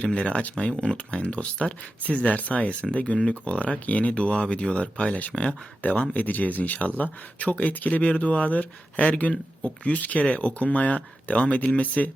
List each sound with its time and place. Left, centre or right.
0.0 s speech: left
0.5 s speech: left
2.0 s speech: left